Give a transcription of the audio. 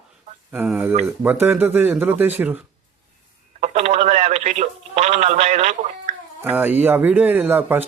అదే అదే. మొత్తం ఎంతలో తీసిర్రు? మొత్తం 350 ఫీట్లు, 345. ఆ వీడియో ఇలా ఫస్ట్.